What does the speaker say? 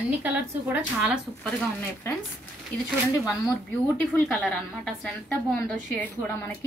అన్ని కలర్స్ కూడా చాలా సూపర్గా ఉన్నాయి ఫ్రెండ్స్. ఇది చూడండి, one more beautiful colour అనమాట. అసలు ఎంత బాగుందో షేడ్ కూడా మనకి.